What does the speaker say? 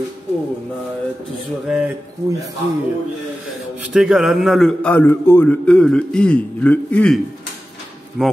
O, na touzour in kou isi. Putain, gars, la, na le A, le O, le E, le I, le U. Mé